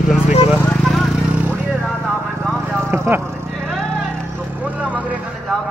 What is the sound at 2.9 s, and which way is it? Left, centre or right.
Speech, right.